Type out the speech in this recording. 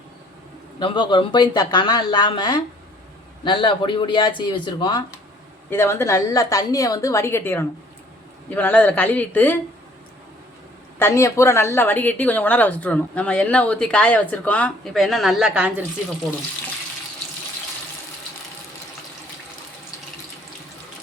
ரொம்ப ரொம்ப இந்த கணம் இல்லாமல் நல்லா பொடி பொடியாக சீவி வச்சுருக்கோம். இதை வந்து நல்லா தண்ணியை வந்து வடிகட்டிடணும். இப்போ நல்லா இதில் கழுவிட்டு தண்ணியை பூரா நல்லா வடிகட்டி கொஞ்சம் உணர வச்சுட்டுறணும். நம்ம எண்ணெய் ஊற்றி காய வச்சுருக்கோம். இப்போ எண்ணெய் நல்லா காஞ்சிருச்சு. இப்போ போடுவோம்.